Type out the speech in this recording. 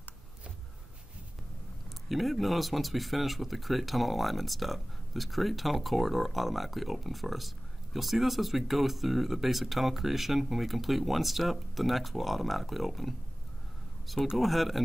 You may have noticed once we finish with the Create Tunnel Alignment step, this Create Tunnel Corridor automatically opened for us. You'll see this as we go through the basic tunnel creation. When we complete one step, the next will automatically open. So we'll go ahead and